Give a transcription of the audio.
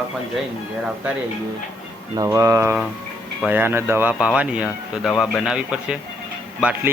દવાખાને જઈને ઘેર આવતા રહીએ. નવા ભયાને દવા પાવાની હે, તો દવા બનાવવી પડશે બાટલી.